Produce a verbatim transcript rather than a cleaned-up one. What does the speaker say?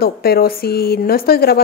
Pero si no estoy grabando.